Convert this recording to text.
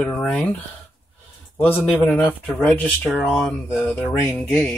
Bit of rain. Wasn't even enough to register on the rain gauge.